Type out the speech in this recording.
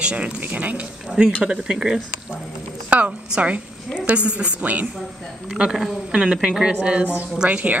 Showed at the beginning. I think you called that the pancreas. Oh, sorry. This is the spleen. Okay. And then the pancreas is? Right here.